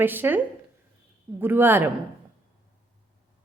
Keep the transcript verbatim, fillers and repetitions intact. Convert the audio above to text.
Special గురువారం.